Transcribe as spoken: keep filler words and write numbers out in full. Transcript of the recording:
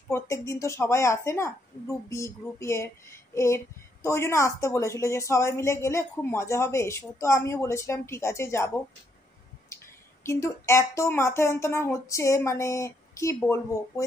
প্রত্যেক দিন তো সবাই আসে না, group B group এ এর, তো ওই জন্য আসতে বলেছিলো যে সবাই মিলে গেলে খুব মজা হবে, এসো। তো আমিও বলেছিলাম ঠিক আছে যাব। কিন্তু এত মাথা যন্ত্রণা হচ্ছে, মানে কি বলবো।